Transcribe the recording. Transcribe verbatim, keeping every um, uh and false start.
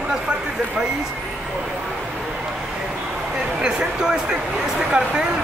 Algunas partes del país. Eh, presento este, este cartel.